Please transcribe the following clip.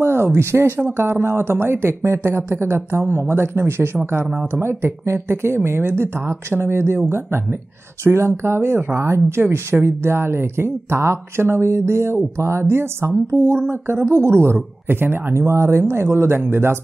විශේෂම කාරණාව තමයි ටෙක්මේට් එකත් එක්ක ගත්තාම මම දකින විශේෂම කාරණාව තමයි ටෙක්මේට් එකේ මේ වෙද්දි තාක්ෂණ වේදය උගන්වන්නේ ශ්‍රී ලංකාවේ රාජ්‍ය විශ්වවිද්‍යාලයකින් තාක්ෂණ වේදය උපාධිය සම්පූර්ණ කරපු ගුරුවරු. ඒ කියන්නේ අනිවාර්යයෙන්ම ඒගොල්ලෝ දැන්